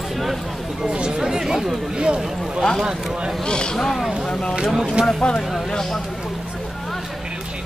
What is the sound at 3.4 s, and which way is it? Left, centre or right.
Speech, left.